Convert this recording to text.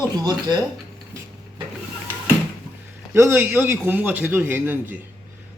두 번째, 여기 고무가 제대로 되어 있는지.